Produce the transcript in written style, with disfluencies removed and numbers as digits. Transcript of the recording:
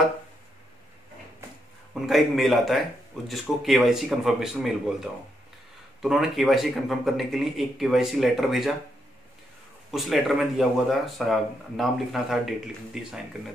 उनका एक मेल आता है जिसको KYC confirmation mail बोलता हूँ। तो उन्होंने KYC confirm करने के लिए एक KYC letter भेजा। उस लेटर में दिया हुआ था, नाम लिखना था, डेट लिखनी थी, साइन करने।